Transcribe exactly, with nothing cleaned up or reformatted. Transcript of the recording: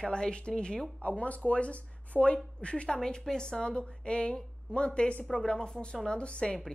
Ela restringiu algumas coisas, foi justamente pensando em manter esse programa funcionando sempre.